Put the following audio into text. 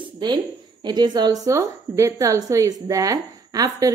Then it is also death also is there. After.